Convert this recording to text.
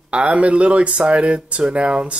I'm a little excited to announce.